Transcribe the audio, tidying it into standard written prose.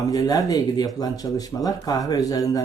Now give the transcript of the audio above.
Hamilelerle ilgili yapılan çalışmalar kahve üzerinden.